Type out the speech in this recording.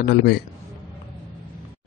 में।